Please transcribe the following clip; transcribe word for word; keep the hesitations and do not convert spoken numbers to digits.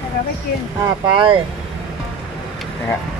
เราไม่กิน อ่าไป นะฮะ